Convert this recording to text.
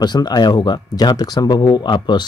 पसंद आया होगा। जहां तक संभव हो आप।